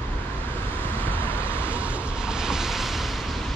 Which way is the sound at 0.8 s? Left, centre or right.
Left.